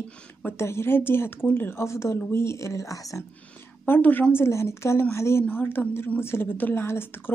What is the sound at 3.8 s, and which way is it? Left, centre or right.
Speech, left.